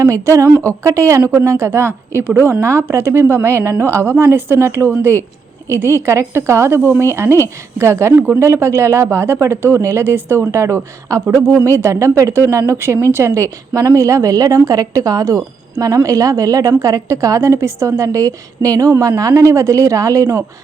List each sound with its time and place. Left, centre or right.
0.0 s a woman's voice: right
1.2 s speech: right
2.5 s a woman's voice: right